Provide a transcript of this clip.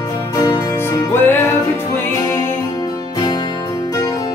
Somewhere between.